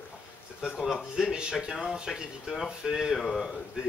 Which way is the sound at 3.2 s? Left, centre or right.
Centre.